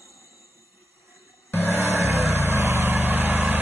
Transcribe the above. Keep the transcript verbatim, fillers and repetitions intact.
(no speech)